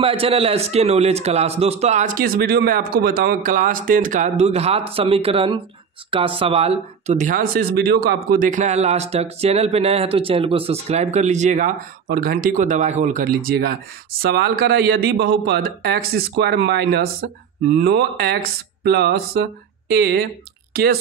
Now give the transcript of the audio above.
My channel SK knowledge class. दोस्तों आज की इस वीडियो में आपको बताऊंगा क्लास 10th का द्विघात समीकरण का सवाल। तो ध्यान से इस वीडियो को आपको देखना है लास्ट तक। चैनल पे नए हैं तो चैनल को सब्सक्राइब कर लीजिएगा और घंटी को दबा के ऑल कर लीजिएगा। सवाल कर रहा है यदि बहुपद x square minus 9x plus a के।